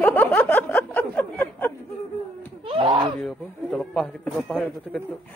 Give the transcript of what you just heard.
Baru dia apa? Kita lepas, lepas tu kentut.